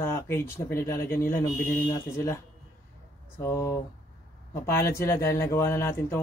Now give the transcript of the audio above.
Cage na pinaglalagyan nila nung binili natin sila. So mapalad sila dahil nagawa na natin tong.